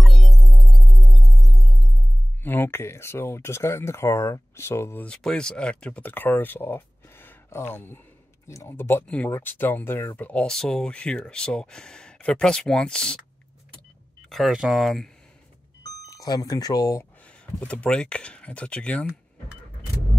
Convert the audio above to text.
Okay, so just got in the car, so the display is active, but the car is off. You know, the button works down there, but also here. So if I press once, car's on, climate control with the brake, I touch again.